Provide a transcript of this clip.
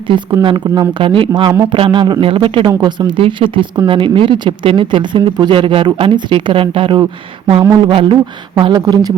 తీసుకుందనుకున్నాం, కానీ మా అమ్మ ప్రాణాలు నిలబెట్టడం కోసం దీక్ష తీసుకుందని మీరు చెప్తేనే తెలిసింది పూజారి గారు అని శ్రీకర్ అంటారు. మామూలు వాళ్ళు వాళ్ళ గురించి.